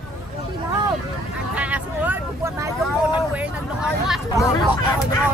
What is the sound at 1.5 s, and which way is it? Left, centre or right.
Vehicle, centre.